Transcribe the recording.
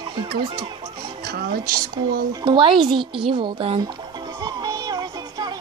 He goes to college school. Why is he evil then?